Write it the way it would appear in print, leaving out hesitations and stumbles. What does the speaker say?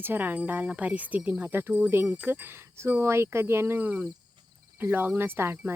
ಬೇಜಾರಾಂಡ ಅಲ್ನ ಪರಿಸ್ಥಿತಿ ಮಾತ ತೂದೆಂಕ್. ಸೊ ಐಕದ್ ಯಾನ್ ವ್ಲಾಗ್ನ ಸ್ಟಾರ್ಟ್.